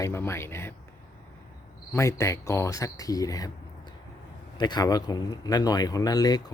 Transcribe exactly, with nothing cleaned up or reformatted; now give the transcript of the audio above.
มาใหม่นะครับ ไม่แตกกอสักทีนะครับ ได้ข่าวว่าของน้าหน่อยของน้าเล็ก